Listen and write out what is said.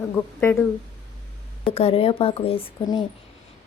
గుప్పెడు కరివేపాకు వేసుకొని.